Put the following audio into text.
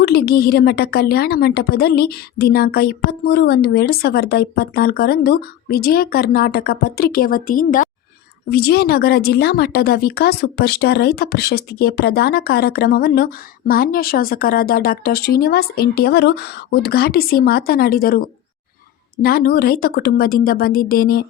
ಕೂಡ್ಲಿಗಿ ಹಿರೇಮಠ ಕಲ್ಯಾಣ ಮಂಟಪದಲ್ಲಿ ದಿನಾಂಕ 23-1-2024ರಂದು ವಿಜಯ ಕರ್ನಾಟಕ ಪತ್ರಿಕೆಯ ವತಿಯಿಂದ ವಿಜಯನಗರ ಜಿಲ್ಲಾ ಮಟ್ಟದ ವಿಕಾಸ್ ಸೂಪರ್ ಸ್ಟಾರ್ ರೈತ ಪ್ರಶಸ್ತಿಗೆ ಪ್ರದಾನ ಕಾರ್ಯಕ್ರಮವನ್ನು ಮಾನ್ಯ ಶಾಸಕರಾದ ಡಾಕ್ಟರ್ ಶ್ರೀನಿವಾಸ್ ಎಂಟಿಯವರು ಉದ್ಘಾಟಿಸಿ ಮಾತನಾಡಿದರು. ನಾನು ರೈತ ಕುಟುಂಬದಿಂದ ಬಂದಿದ್ದೇನೆ.